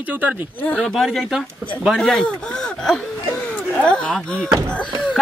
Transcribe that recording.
नीचे उतर जी, अरे बाहर जाई तो बाहर जाई। आ ही।